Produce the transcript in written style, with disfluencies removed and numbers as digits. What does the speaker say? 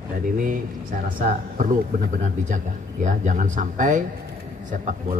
Dan ini saya rasa perlu benar-benar dijaga ya, jangan sampai sepak bola.